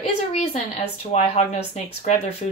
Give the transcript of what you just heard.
There is a reason as to why hognose snakes grab their food